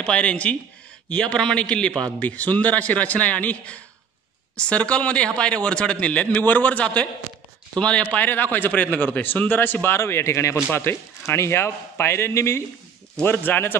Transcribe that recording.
पायऱ्यांची याप्रमाणे केली पहा, अगदी सुंदर अशी रचना आहे आणि सर्कलमध्ये ह्या पायऱ्या वर चढत नेलेल्या आहेत. मी वरवर जातोय, तुम्हाला या पायऱ्या दाखवायचा प्रयत्न करतोय. सुंदर अशी बारव या ठिकाणी आपण पाहतोय आणि ह्या पायऱ्यांनी मी वर जाण्याचा.